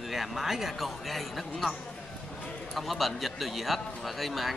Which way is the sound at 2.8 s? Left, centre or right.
Centre.